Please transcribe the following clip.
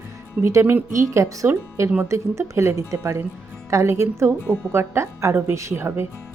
Vitamin E capsule এর মধ্যে কিন্তু ফেলে দিতে পারেন, তাহলে কিন্তু উপকারটা আরও বেশি হবে।